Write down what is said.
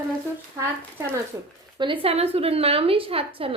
চানাচুর, স্বাদ চানাচুর, মানে চানাচুরের নামই স্বাদ।